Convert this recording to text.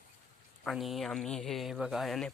आणि आम्ही हे बघा याने.